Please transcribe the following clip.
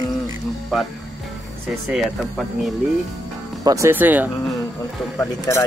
4 cc atau 4 mili. 4 cc ya? Untuk 4 liter.